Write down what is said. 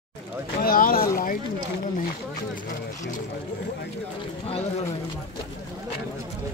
यार लाइट पूरा नहीं।